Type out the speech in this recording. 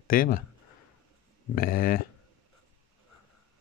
Değil mi? M.